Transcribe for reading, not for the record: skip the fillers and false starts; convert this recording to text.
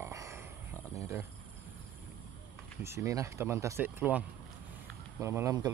Ni dia. Di sinilah Taman Tasik Kluang. Malam-malam.